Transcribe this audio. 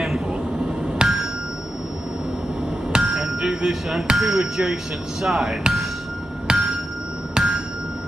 Anvil and do this on two adjacent sides.